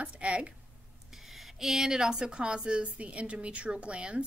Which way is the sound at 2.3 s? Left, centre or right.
Right.